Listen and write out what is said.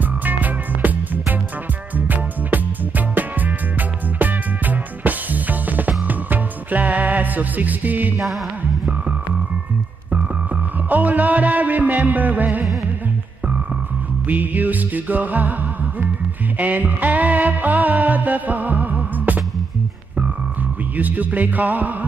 Class of 69. Oh Lord, I remember well. We used to go out and have all the fun. We used to play cards.